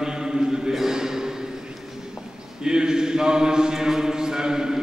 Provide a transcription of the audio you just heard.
Filhos de Deus. Estes não nasceram do sangue,